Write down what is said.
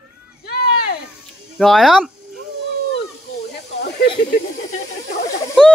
Giỏi lắm.